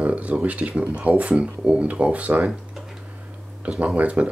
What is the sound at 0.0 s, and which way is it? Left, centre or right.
Speech, right.